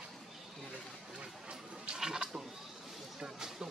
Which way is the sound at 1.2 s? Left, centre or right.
Right.